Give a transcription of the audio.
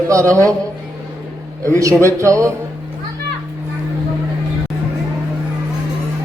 રહો એવી શુભેચ્છાઓ.